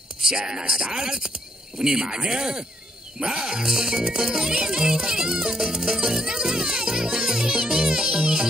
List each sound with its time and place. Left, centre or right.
0.3 s speech: right